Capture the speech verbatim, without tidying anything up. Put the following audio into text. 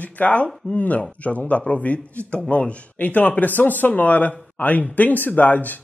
De carro, não, já não dá para ouvir de tão longe. Então a pressão sonora, a intensidade.